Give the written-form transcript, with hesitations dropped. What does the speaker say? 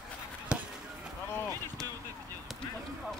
Видишь, что я вот это делаю?